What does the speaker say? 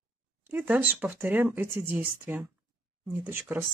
И дальше повторяем эти действия. Ниточка.